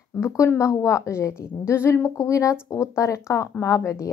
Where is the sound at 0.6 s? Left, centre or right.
Left.